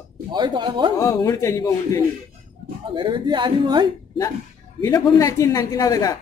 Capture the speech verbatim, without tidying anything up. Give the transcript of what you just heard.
है तो बोल। ओ हुण चाहिँ नि हुण चाहिँ नि। घर में आदमी है ना मिलो खुम ना चिन नान किना देगा।